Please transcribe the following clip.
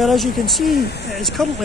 As you can see, it is currently